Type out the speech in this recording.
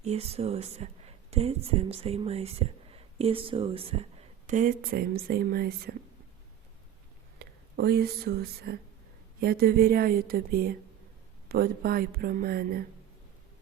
Ісусе, Ти цим займися. Ісусе, Ти цим займися. О Ісусе, я довіряю Тобі, подбай про мене.